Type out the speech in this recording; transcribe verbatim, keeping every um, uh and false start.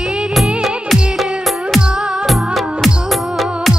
रे बिरवा हो।